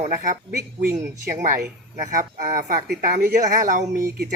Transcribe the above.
นะครับ Big Wing เชียงใหม่นะครับฝากติดตามเยอะๆฮะเรามีกิจ